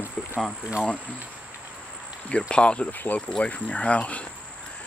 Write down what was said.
Put concrete on it and get a positive slope away from your house.